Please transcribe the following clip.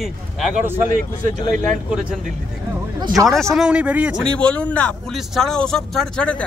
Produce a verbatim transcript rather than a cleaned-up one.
এগারো সালে একুশে জুলাই ল্যান্ড করেছেন দিল্লি থেকে। ঝড়ের সময় উনি বেরিয়েছেন। উনি বলুন না, পুলিশ ছাড়া ওসব ছাড় ছেড়ে দেন।